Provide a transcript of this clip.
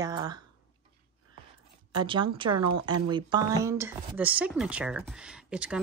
A junk journal and we bind the signature, it's going